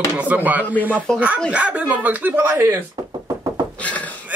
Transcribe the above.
On somebody. I mean, my fucking sleep. I been motherfucking sleep all I hear is.